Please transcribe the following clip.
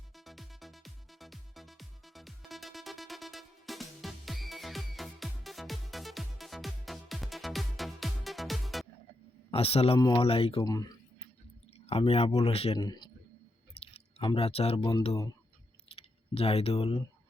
আসসালামু আলাইকুম, আমি আবুল হোসেন। আমরা চার বন্ধু জাহিদুল।